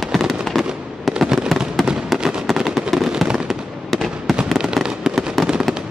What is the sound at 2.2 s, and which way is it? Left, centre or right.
Fireworks, centre.